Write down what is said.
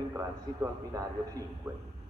In transito al binario 5.